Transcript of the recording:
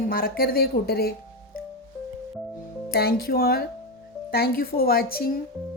മറക്കരുതേ കൂട്ടരെ. Thank you all. Thank you for watching.